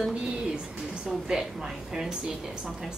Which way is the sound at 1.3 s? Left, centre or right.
Centre.